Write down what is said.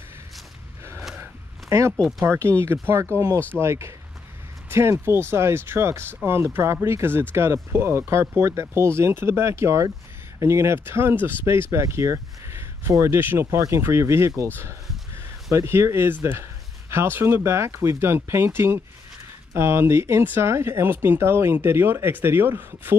Ample parking. You could park almost like 10 full-size trucks on the property because it's got a carport that pulls into the backyard, and you're gonna have tons of space back here for additional parking for your vehicles. But here is the house from the back. We've done painting on the inside. Hemos pintado interior, exterior, full.